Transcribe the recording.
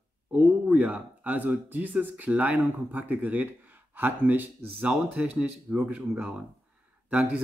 Oh ja, also dieses kleine und kompakte Gerät hat mich soundtechnisch wirklich umgehauen. Dank dieser